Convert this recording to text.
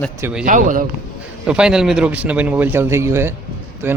નથી થયો ભાઈ. આવો. તો ફાઇનલ મિત્રો, કૃષ્ણભાઈનો મોબાઈલ ચાલુ થઈ ગયો છે. તો.